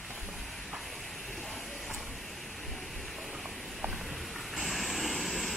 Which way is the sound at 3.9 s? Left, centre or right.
Centre.